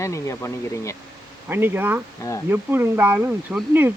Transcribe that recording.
நீங்கள் பண்ணிக்கிறீங்க. பண்ணிக்கலாம். எப்படி இருந்தாலும் சொட்டு நீர்.